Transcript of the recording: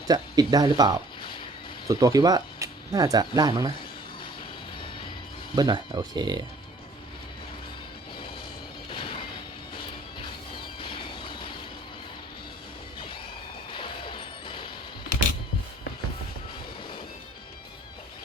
จะปิดได้หรือเปล่า ส่วนตัวคิดว่าน่าจะได้มั้งนะ เบิ้ลหน่อย โอเค